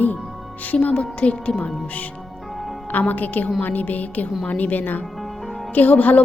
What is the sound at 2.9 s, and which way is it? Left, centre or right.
A woman's voice, left.